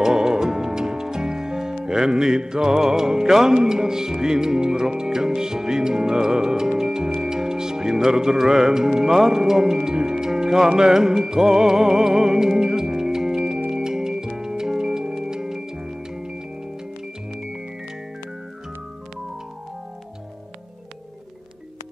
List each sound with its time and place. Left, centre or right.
0.0 s music: right
1.9 s speech: centre
3.3 s music: centre
3.5 s speech: right
7.2 s music: right